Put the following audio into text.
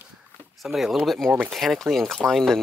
Somebody a little bit more mechanically inclined than